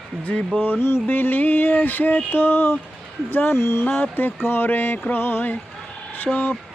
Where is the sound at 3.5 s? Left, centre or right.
Left.